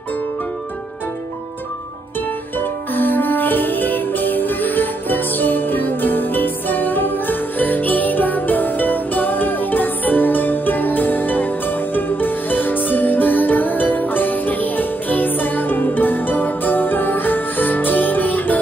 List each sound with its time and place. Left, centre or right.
2.6 s music: left